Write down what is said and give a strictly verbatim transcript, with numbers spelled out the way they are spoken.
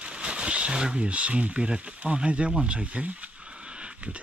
Celery has seen better. Oh no, that one's okay. Give